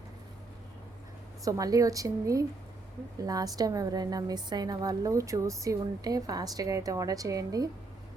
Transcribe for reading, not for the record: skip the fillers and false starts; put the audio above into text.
So మళ్ళీ వచ్చింది. Last time ఎవరైనా మిస్ అయిన వాళ్ళు చూసి ఉంటే ఫాస్ట్గా అయితే ఆర్డర్ చేయండి.